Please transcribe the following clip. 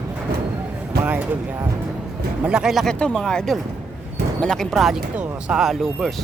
Mga idol, yan. Malaki-laki to, mga idol. Malaking project to sa Lovers.